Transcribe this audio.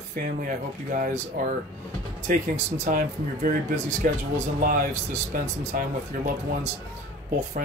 Family. I hope you guys are taking some time from your very busy schedules and lives to spend some time with your loved ones, both friends.